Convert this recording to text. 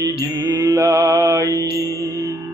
இல்லாய்.